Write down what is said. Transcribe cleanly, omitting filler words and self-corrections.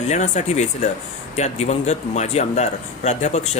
कल्याणासाठी वेचलं त्या दिवंगत माजी आमदार प्राध्यापक.